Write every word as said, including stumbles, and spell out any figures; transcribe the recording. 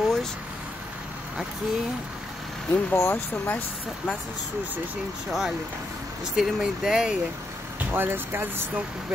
Hoje, aqui em Boston, Massachusetts, gente, olha, pra vocês terem uma ideia, olha, as casas estão cobertas.